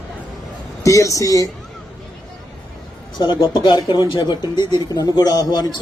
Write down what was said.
టిఎల్సిఏ చాలా గొప్ప కార్యక్రమం చేపట్టింది. దీనికి నన్ను కూడా ఆహ్వానించిన.